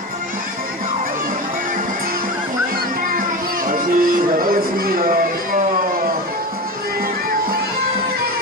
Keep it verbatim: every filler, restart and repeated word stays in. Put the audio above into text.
같이 잘하겠습니다.